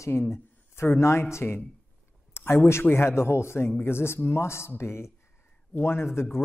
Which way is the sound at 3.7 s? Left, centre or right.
Left.